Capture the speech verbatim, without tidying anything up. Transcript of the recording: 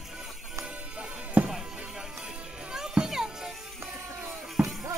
Nobody noticed.